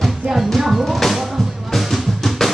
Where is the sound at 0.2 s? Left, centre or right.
Right.